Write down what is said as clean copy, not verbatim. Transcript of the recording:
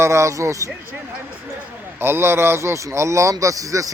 Razı olsun. Her şeyin hayırlısını inşallah. Allah razı olsun. Allah'ım da size.